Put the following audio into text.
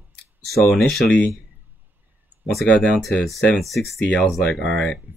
So initially, once I got down to 760, I was like, all right,